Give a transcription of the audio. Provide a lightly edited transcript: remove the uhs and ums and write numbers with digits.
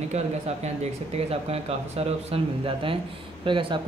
के बाद गाइस आप यहाँ देख सकते हैं गाइस आपको यहाँ काफ़ी सारे ऑप्शन मिल जाते हैं। फिर गाइस आपको।